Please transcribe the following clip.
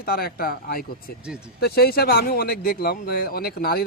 তারা একটা আয় করছে। জি জি। তো সেই হিসাবে আমি অনেক দেখলাম যে অনেক নারী।